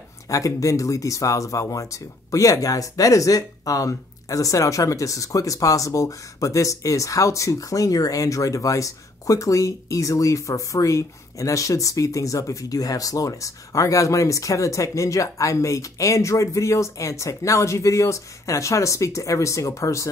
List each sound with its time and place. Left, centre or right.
0.3 s speech: left